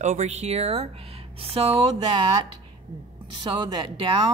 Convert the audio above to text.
Over here, so that down.